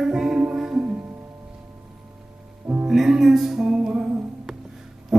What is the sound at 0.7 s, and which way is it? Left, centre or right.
Music, right.